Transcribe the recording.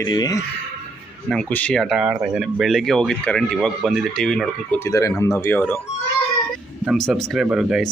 ಇದೀವಿ. ನಮ್ಮ ಖುಷಿ ಆಟ ಆಡ್ತಾ ಇದ್ದಾನೆ. ಬೆಳಗ್ಗೆ ಹೋಗಿದ್ದು ಕರೆಂಟ್ ಇವಾಗ ಬಂದಿದೆ. ಟಿವಿ ನೋಡ್ಕೊಂಡು ಕೂತಿದ್ದಾರೆ ನಮ್ಮ ನವ್ಯ ಅವರು, ನಮ್ಮ ಸಬ್ಸ್ಕ್ರೈಬರು ಗೈಸ್.